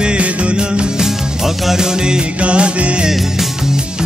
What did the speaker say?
বেদনা অকারণে কাঁদে।